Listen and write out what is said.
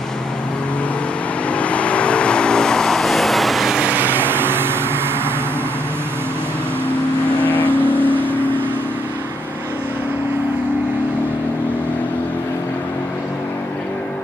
(no speech)